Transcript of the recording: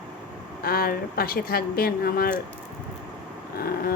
আর পাশে থাকবেন আমার।